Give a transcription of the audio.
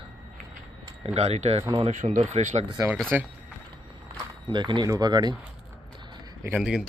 গাড়িটা এখনও অনেক সুন্দর ফ্রেশ লাগতেছে আমার কাছে। দেখেন ইনোভা গাড়ি, এখান থেকে কিন্তু।